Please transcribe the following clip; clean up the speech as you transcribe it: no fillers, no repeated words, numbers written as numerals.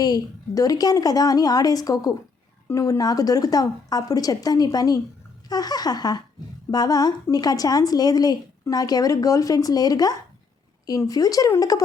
దొరికాను కదా అని ఆడేసుకోకు. నువ్వు నాకు దొరుకుతావు, అప్పుడు చెప్తా నీ పని. ఆహాహాహా బావా, నీకు ఆ ఛాన్స్ లేదులే, నాకెవరు గర్ల్ ఫ్రెండ్స్ లేరుగా. In future.